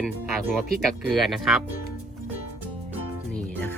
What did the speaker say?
ผ่าหัวพริกกับเกลือนะครับ นี่นะ